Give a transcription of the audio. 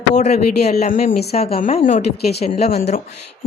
போடுற வீடியோ எல்லாமே மிஸ் ஆகாமல் நோட்டிஃபிகேஷனில் வந்துடும்.